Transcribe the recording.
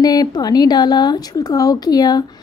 मैंने पानी डाला, छिड़काव किया।